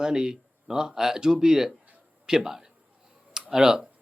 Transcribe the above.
ငန်းတွေနော်အကျိုးပေးတဲ့ဖြစ်ပါတယ်အဲ့တော့။